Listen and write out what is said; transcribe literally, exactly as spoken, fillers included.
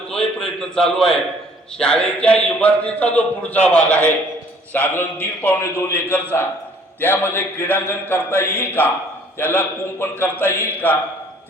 तोही प्रयत्न चालू आहे. शाळेच्या इमारतीचा जो पुढचा भाग आहे, साधारण दीड पावणे दोन एकरचा, त्यामध्ये क्रीडांगण करता येईल का, त्याला कुंपण करता येईल का?